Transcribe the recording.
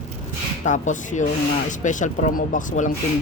Tapos yung special promo box, walang team.